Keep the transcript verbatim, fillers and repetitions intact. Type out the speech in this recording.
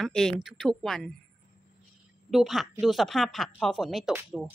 ำเองทุกๆวัน ดูผักดูสภาพผักพอฝนไม่ตกดู